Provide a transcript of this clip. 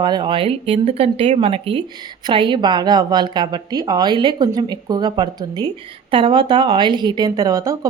Oil, ఎందుకంటే మనకి fry బాగా అవ్వాలి కాబట్టి ఆయిలే కొంచెం ఎక్కువగా పడుతుంది. తర్వాత ఆయిల్ హీట్ అయిన తర్వాత ఒక